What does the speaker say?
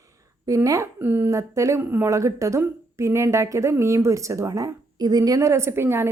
പിന്നെ നത്തൽ മുളകിട്ടതും പിന്നെ ഉണ്ടാക്കിയത് മീൻ പൊരിച്ചതുമാണ്. ഇതിന്റെ ഒന്നും റെസിപ്പി ഞാൻ